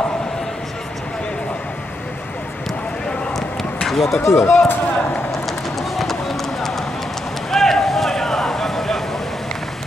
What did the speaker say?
I atakują.